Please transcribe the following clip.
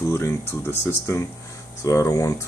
Food into the system, so I don't want